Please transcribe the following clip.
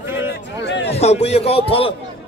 Bu ikkovi.